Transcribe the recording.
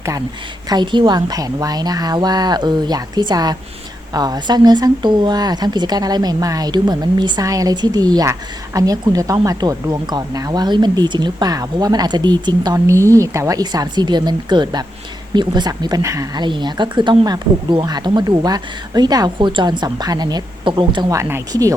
กัน ใครที่วางแผนไว้นะคะว่าอยากที่จะ สร้างเนื้อสร้างตัวทำกิจการอะไรใหม่ๆ ดูเหมือนมันมีทรายอะไรที่ดีอ่ะ อันนี้คุณจะต้องมาตรวจดวงก่อนนะว่าเฮ้ยมันดีจริงหรือเปล่า เพราะว่ามันอาจจะดีจริงตอนนี้ แต่ว่าอีก 3-4 เดือนมันเกิดแบบมีอุปสรรคมีปัญหาอะไรอย่างเงี้ย ก็คือต้องมาผูกดวงค่ะ ต้องมาดูว่าเอ้ยดาวโคจรสัมพันธ์อันนี้ตกลงจังหวะไหนที่ดีกับ